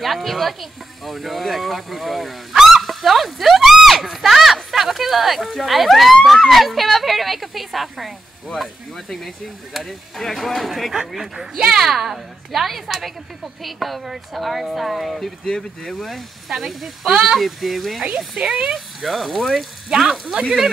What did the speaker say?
Y'all keep looking. Oh no, look at that cockroach running around. Ah, don't do that! Stop! Stop! Okay, look. I just came up here to make a peace offering. What? You want to take Macy? Is that it? Yeah, go ahead and take her. We don't care. Yeah! Y'all need to stop making people peek over to our side. Stop making people. Are you serious? Go. Boy. Y'all, look, you're gonna